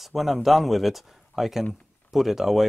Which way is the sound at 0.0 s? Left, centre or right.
Centre.